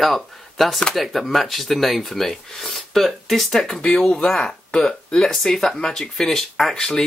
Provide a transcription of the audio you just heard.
Up. That's a deck that matches the name for me. But this deck can be all that. But let's see if that magic finish actually